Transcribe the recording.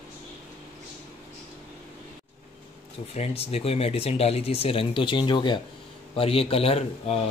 तो फ्रेंड्स देखो, ये मेडिसिन डाली थी, इससे रंग तो चेंज हो गया, पर ये कलर।